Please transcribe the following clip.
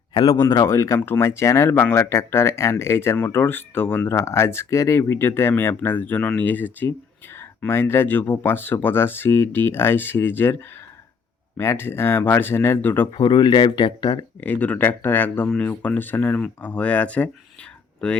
Hello বন্ধুরা, welcome to my channel Bangla tractor and HR motors. তো বন্ধুরা, আজকের এই ভিডিওতে আমি আপনাদের জন্য নিয়ে এসেছি মাহিন্দ্রা জুভো 585 DI সিরিজের ম্যাট ভার্সনের দুটো four wheel drive tractor. এই দুটো ট্র্যাক্টর একদম নিউ কন্ডিশনের হয়ে আছে। তো।